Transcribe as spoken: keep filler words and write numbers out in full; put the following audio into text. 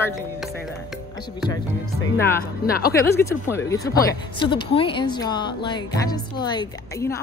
Charging you to say that. I should be charging you to say. Nah, nah. Okay, let's get to the point, baby. Get to the point. Okay, so the point is, y'all, like, I just feel like, you know,